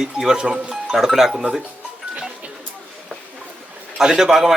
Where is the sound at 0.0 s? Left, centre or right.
Centre.